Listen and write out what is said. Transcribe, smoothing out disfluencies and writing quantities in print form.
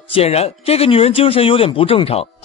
显然，这个女人精神有点不正常。